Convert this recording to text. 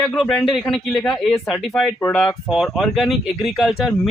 Agro ব্র্যান্ডের এখানে কি লেখা? A certified product for organic agriculture.